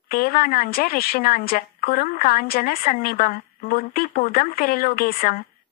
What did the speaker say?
தேவானாஞ்ச ரிஷினாஞ்ச குரும் காஞ்சன சந்நிபம் புத்தி பூதம் திரிலோகேசம்.